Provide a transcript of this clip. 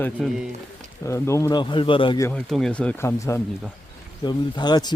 하여튼 너무나 활발하게 활동해서 감사합니다. 여러분들 다 같이.